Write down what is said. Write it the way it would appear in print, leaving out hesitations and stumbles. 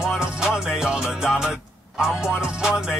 One of one, they all a dime. I'm one of one, they.